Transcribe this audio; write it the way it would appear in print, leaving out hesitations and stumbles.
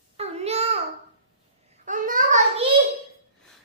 Oh no! Oh no, Huggy!